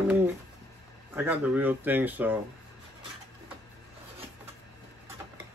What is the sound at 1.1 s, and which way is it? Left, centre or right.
Speech, centre.